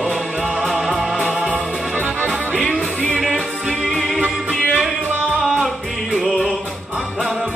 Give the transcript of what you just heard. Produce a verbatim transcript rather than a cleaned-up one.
Bil ti reci bijela bilo, makar.